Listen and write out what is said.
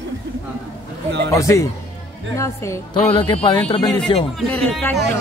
¿O sí? No sé. Todo lo que es para adentro es bendición. Me retracto.